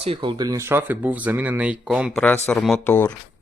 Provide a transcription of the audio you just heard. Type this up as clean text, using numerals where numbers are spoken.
В холодильній шафі був замінений компресор-мотор.